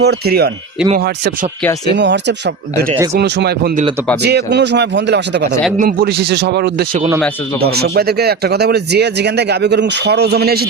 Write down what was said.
431। Imo WhatsApp সব কি আছে? ইমো হোয়াটসঅ্যাপ সব দুটোই আছে। যে কোনো সময় ফোন দিলে তো পাবে। যে কোনো সময় ফোন দিলে আমার সাথে কথা বলবে। একদম পরিশেষে সবার উদ্দেশ্যে কোনো মেসেজ বা দর্শক ভাইদেরকে একটা কথা বলি, যে যেখান থেকে গাবি করে সরজমিনে এসে।